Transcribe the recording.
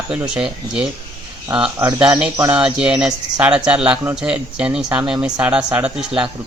આપેલું છે, જે અડધા નહીં પણ જે એને 4.5 લાખનું છે, જેની સામે અમે 37.5 લાખ.